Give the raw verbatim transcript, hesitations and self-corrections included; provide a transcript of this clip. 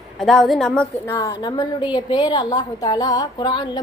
அதாவது நமக்கு நான் நம்மளுடைய பேர் அல்லாஹு தாலா குர்ஆன்ல.